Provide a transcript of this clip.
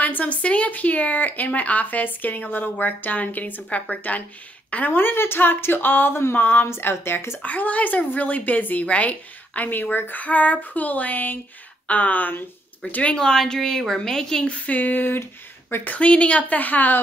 And so I'm sitting up here in my office getting a little work done, getting some prep work done. And I wanted to talk to all the moms out there because our lives are really busy, right? I mean, we're carpooling, we're doing laundry, we're making food, we're cleaning up the house.